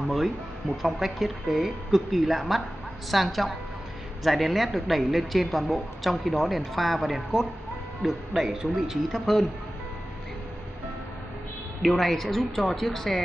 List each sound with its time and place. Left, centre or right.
0.0 s music: centre
0.8 s speech: centre
9.2 s speech: centre
11.8 s speech: centre